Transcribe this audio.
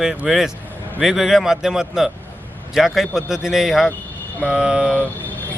वेळेस वेगवेगळ्या माध्यमातनं ज्या काही पद्धतीने ह्या.